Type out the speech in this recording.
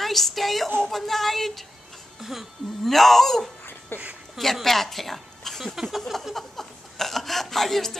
I stay overnight? No! Get back here. I used to